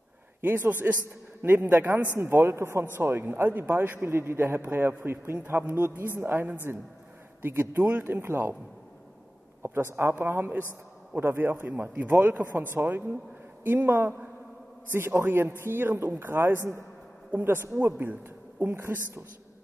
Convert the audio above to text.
Jesus ist neben der ganzen Wolke von Zeugen. All die Beispiele, die der Hebräerbrief bringt, haben nur diesen einen Sinn: die Geduld im Glauben. Ob das Abraham ist oder wer auch immer. Die Wolke von Zeugen, immer sich orientierend, umkreisend um das Urbild, um Christus.